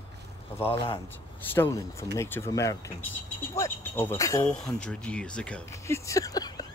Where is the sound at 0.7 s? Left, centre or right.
Left.